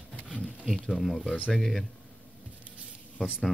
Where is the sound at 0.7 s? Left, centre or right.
Centre.